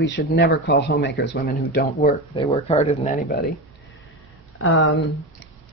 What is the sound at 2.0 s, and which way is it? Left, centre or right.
Speech, centre.